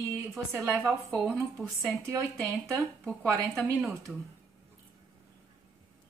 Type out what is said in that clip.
E você leva ao forno por 180 por 40 minutos.